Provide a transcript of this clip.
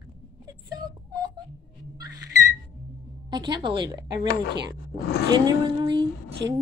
It's so cool. I can't believe it. I really can't. Genuinely.